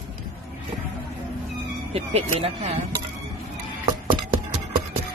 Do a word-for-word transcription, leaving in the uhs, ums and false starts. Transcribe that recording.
เผ็ดๆเลยนะคะ